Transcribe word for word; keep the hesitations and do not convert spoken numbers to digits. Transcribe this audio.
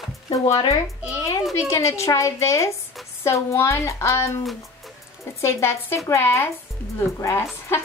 The water. And we're gonna try this. So one, um, let's say that's the grass, blue grass.